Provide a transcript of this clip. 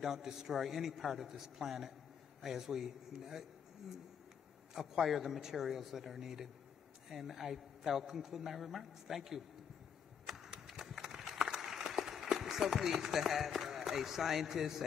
Don't destroy any part of this planet as we acquire the materials that are needed. And that will conclude my remarks. Thank you. So pleased to have a scientist.